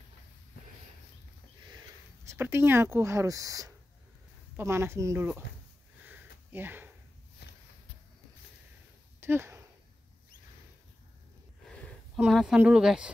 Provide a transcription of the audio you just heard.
Sepertinya aku harus pemanasan dulu. Ya. Tuh. Pemanasan dulu guys.